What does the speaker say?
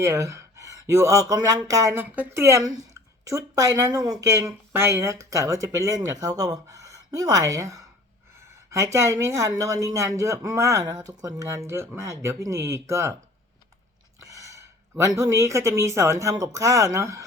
อยู่ออกกำลังกายนะก็เตรียมชุดไปนะนุ่งกางเกงไปนะกะว่าจะไปเล่นกับเขาก็บอกไม่ไหวอะ หายใจไม่ทันนะวันนี้งานเยอะมากนะคะทุกคนงานเยอะมาก เดี๋ยวพี่นีก็ วันพรุ่งนี้ก็จะมีสอนทำกับข้าวเนาะ